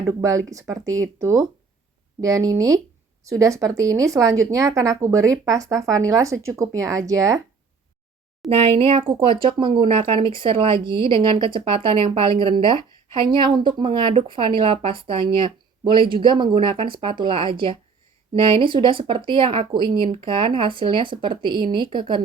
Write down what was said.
Aduk balik seperti itu. Dan ini sudah seperti ini, selanjutnya akan aku beri pasta vanila secukupnya aja. Nah, ini aku kocok menggunakan mixer lagi dengan kecepatan yang paling rendah hanya untuk mengaduk vanila pastanya. Boleh juga menggunakan spatula aja. Nah, ini sudah seperti yang aku inginkan, hasilnya seperti ini.